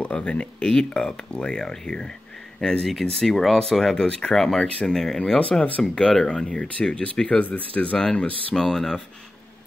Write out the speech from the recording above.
Of an 8-up layout here. And as you can see, we also have those crop marks in there, and we also have some gutter on here too, just because this design was small enough.